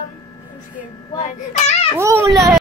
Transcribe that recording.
I'm scared. One. Ah! Oh, no.